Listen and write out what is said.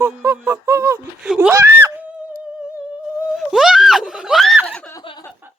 와! 와!